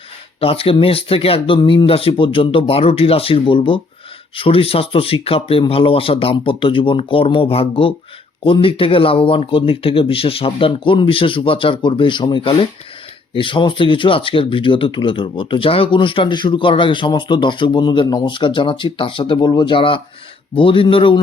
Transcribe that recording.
তো আজকে মেষ থেকে একদম মীন রাশি পর্যন্ত 12টি রাশির বলবো। শরীর, স্বাস্থ্য, শিক্ষা, প্রেম, ভালোবাসা, দাম্পত্য জীবন, কর্ম, ভাগ্য, কোন দিক থেকে লাভবান, কোন দিক থেকে বিশেষ সাবধান, কোন বিশেষ উপাচার করবে এই সময়কালে, এই সমস্ত কিছু আজকের ভিডিওতে তুলে ধরবো। তো যাই হোক, অনুষ্ঠানটি শুরু করার আগে সমস্ত দর্শক বন্ধুদের নমস্কার জানাচ্ছি। তার সাথে বলবো, যারা বহুদিন ধরে